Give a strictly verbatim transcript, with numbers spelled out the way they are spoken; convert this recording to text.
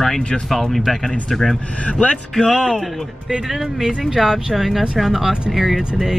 Ryan just followed me back on Instagram. Let's go! They did an amazing job showing us around the Austin area today.